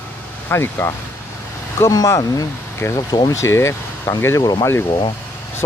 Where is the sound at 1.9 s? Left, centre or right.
Left.